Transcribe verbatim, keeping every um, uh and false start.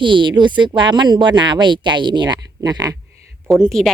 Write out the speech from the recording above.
ที่รู้สึกว่ามันบ่น่าไว้ใจนี่แหละนะคะ ผลที่ได้